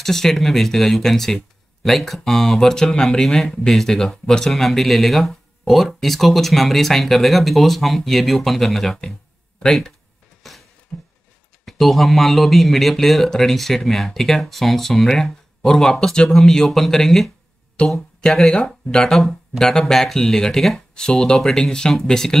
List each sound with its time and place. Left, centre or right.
0.0 s speech: centre
10.4 s a sound: centre
10.9 s a sound: left
11.6 s speech: centre
17.8 s speech: centre
19.1 s speech: centre